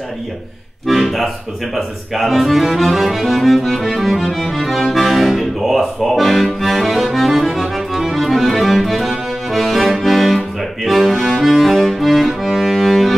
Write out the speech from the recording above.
Que dá, por exemplo, as escalas de dó, sol, os arpejos.